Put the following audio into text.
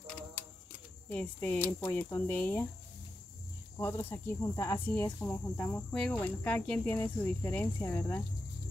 El polletón de ella. Nosotros aquí así es como juntamos fuego. Bueno, cada quien tiene su diferencia, ¿verdad?